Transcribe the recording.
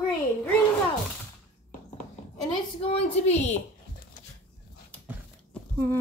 Green. Green is out. And it's going to be.